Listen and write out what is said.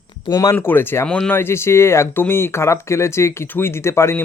প্রমাণ করেছে। এমন নয় যে সে একদমই খারাপ খেলেছে, কিছুই দিতে পারেনি।